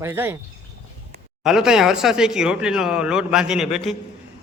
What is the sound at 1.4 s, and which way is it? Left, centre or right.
Speech, centre.